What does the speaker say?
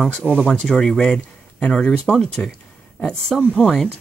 Amongst all the ones you'd already read and already responded to. At some point,